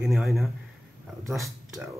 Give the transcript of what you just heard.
नि होइन, जस्ट।